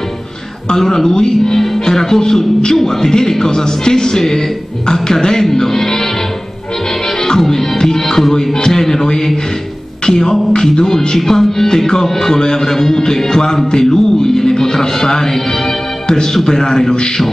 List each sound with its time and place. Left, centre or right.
0.7 s speech: centre
7.3 s speech: centre
10.0 s music: left
11.1 s speech: centre
13.7 s music: left
16.4 s speech: centre